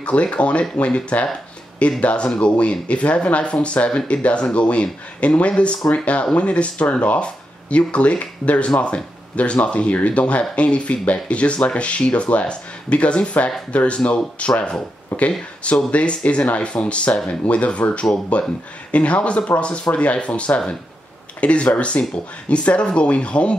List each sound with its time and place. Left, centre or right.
0.0 s speech: left
14.5 s speech: left
15.1 s speech: left